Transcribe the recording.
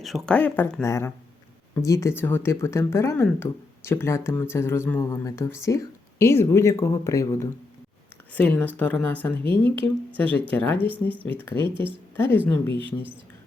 Шукає партнера. Діти цього типу темпераменту чіплятимуться з розмовами до всіх і з будь-якого приводу. Сильна сторона сангвініків – це життєрадісність, відкритість та різнобічність.